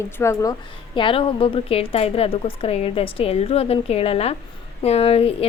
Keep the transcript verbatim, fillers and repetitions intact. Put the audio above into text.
ನಿಜವಾಗ್ಲೂ ಯಾರೋ ಒಬ್ಬೊಬ್ರು ಕೇಳ್ತಾ ಇದ್ದರೆ ಅದಕ್ಕೋಸ್ಕರ ಹೇಳ್ದೆ ಅಷ್ಟೇ, ಎಲ್ಲರೂ ಅದನ್ನು ಕೇಳಲ್ಲ.